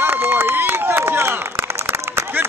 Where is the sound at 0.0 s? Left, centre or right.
Right.